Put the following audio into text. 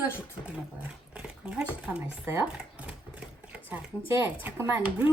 시간씩 두고 먹어요. 그럼 훨씬 더 맛있어요. 자, 이제 자꾸만 물.